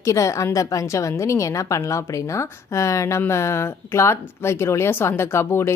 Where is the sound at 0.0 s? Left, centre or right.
Left.